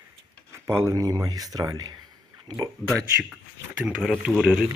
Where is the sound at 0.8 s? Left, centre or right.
Right.